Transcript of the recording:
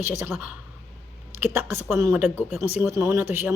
Siya saka kita ka sa kuan mga dagko kay akong singot mao na to siya.